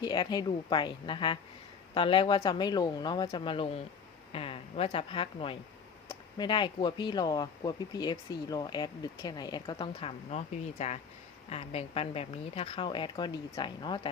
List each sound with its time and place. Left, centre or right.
0.0 s speech: centre